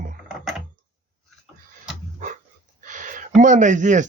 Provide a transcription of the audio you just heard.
У мене є.